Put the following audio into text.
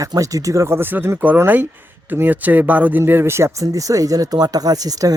এক মাস ডিউটি করার কথা ছিল, তুমি করো নাই, তুমি হচ্ছে 12 দিনের বেশি অ্যাবসেন্ট দিছো, এই জন্য তোমার টাকা সিস্টেম।